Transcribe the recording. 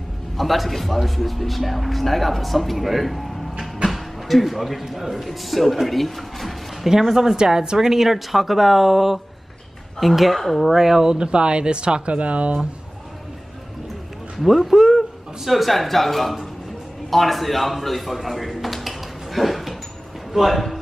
I'm about to get flowers for this bitch now, because now I got to put something in there. Dude, I'll get you flowers. It's so pretty. The camera's almost dead, so we're going to eat our Taco Bell and get railed by this Taco Bell. Whoop whoop. I'm so excited to Taco Bell. Honestly, though, I'm really fucking hungry. But.